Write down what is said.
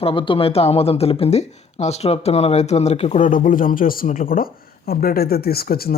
ప్రభుత్వం అయితే ఆమోదం తెలిపింది. రాష్ట్ర వ్యాప్తంగా ఉన్న రైతులందరికీ కూడా డబ్బులు జమ చేస్తున్నట్లు కూడా అప్డేట్ అయితే తీసుకొచ్చింది.